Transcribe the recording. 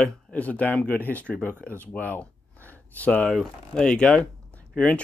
It's a damn good history book as well. So there you go. If you're interested.